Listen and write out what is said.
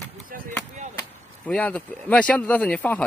你箱子也不要的。不要的，那箱子到时候你放好。